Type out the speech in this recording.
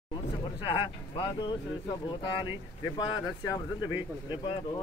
పురుషః పాదో భూతాని త్రిపాదస్య వృతంతిభి త్రిపాదో.